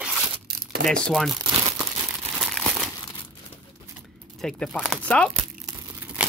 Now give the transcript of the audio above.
This one. Take the packets out.